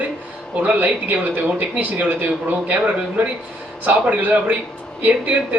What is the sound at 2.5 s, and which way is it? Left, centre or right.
A man's voice, right.